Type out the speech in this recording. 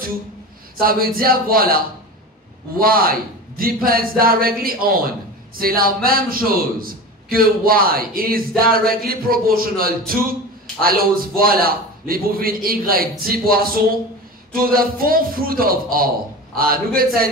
2. Ça veut dire, voilà, y depends directly on, c'est la même chose que y is directly proportional to. Alors voilà, li pou vinn y ti pwason to the fourth root of r. Ah, nou get sa.